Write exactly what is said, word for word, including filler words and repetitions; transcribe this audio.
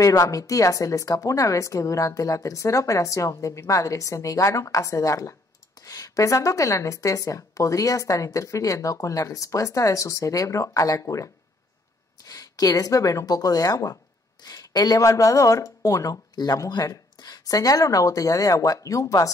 Pero a mi tía se le escapó una vez que durante la tercera operación de mi madre se negaron a sedarla, pensando que la anestesia podría estar interfiriendo con la respuesta de su cerebro a la cura. ¿Quieres beber un poco de agua? El evaluador uno, la mujer, señala una botella de agua y un vaso.